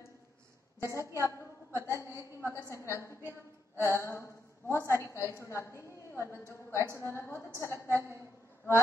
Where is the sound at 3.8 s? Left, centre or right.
Left.